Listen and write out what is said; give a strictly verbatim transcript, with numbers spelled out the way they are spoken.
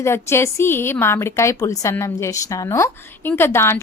ఇది వచ్చేసి మామిడికాయ పులుసన్నం చేసినాను. ఇంకా దాంట్లో.